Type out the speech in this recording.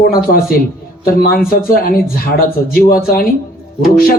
कोणाचं असेल तर माणसाचं आणि झाडाचं, जीवाचं आणि वृक्षाचं.